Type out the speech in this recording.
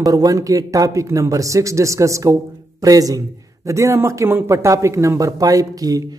1 کې topic number 6 discuss کوو، phrasing. د دې نه مخکې موږ په topic number 5 کې.